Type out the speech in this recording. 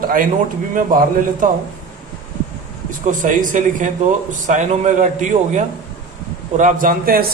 I note भी मैं बाहर ले लेता हूं, इसको सही से लिखें तो sine omega T हो गया। और आप जानते हैं।